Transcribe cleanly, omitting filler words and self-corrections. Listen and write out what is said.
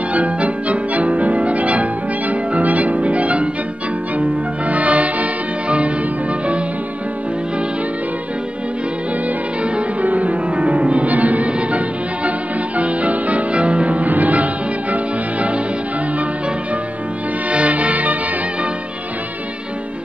(no speech)